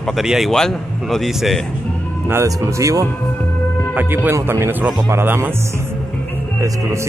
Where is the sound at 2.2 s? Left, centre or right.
Right.